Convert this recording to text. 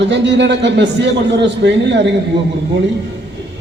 അർജന്റീനയുടെ മെസ്സിയെ കൊണ്ടുവരാൻ സ്പെയിനിൽ ആരെങ്കിലും പോവാ കുറുക്കോളി?